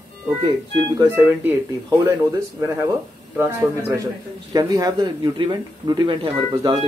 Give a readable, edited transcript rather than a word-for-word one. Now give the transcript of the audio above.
Okay, she will become 70, 80. How will I know this? When I have a transpulmonary pressure. Can we have the Nutrivent? Nutrivent है हमारे पास, डाल दे.